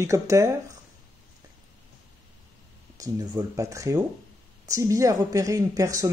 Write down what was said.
Hélicoptère qui ne vole pas très haut. Tibi a repéré une personne.